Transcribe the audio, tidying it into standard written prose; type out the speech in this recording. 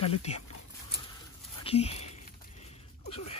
Dale tiempo. Aquí. Vamos a ver.